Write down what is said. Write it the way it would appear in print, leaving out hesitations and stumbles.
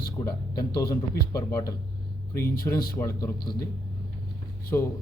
కూడా 10,000 rupees per bottle free insurance వాళ్ళకి దొరుకుతుంది. సో.